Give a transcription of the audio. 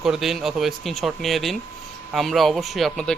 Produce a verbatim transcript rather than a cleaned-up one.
করে দিন অথবা স্ক্রিনশট নিয়ে দিন। আমরা অবশ্যই আপনাদের।